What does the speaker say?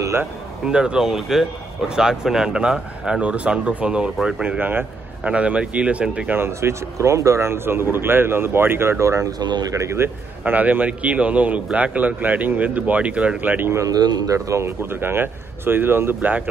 இல்லை. இந்த இடத்துல உங்களுக்கு ஒரு shark fin antenna and ஒரு சன்ரூஃப் வந்து உங்களுக்கு ப்ரொவைட் பண்ணியிருக்காங்க. அண்ட் அதே மாதிரி கீழே சென்ட்ரிக்கான அந்த ஸ்விட்ச், Chrome door handles வந்து கொடுக்கல. இதில் வந்து பாடி colour door handles வந்து உங்களுக்கு கிடைக்குது. அண்ட் அதே மாதிரி கீழே வந்து உங்களுக்கு Black colour cladding with body colour கிளாடிங்குமே வந்து இந்த இடத்துல உங்களுக்கு கொடுத்துருக்காங்க. ஸோ இதில் வந்து பிளாக்.